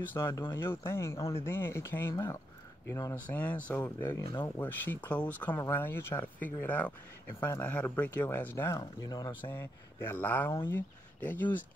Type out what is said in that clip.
You start doing your thing, only then it came out. You know what I'm saying? So, you know, where sheep clothes come around you, try to figure it out and find out how to break your ass down. You know what I'm saying? They'll lie on you. They'll use